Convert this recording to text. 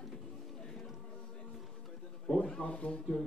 Und Strafpunkte.